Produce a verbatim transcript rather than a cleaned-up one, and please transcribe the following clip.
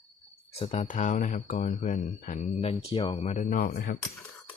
สตาร์ทเท้านะครับก่อนเพื่อนหันด้านเขี้ยวออกมาด้านนอกนะครับ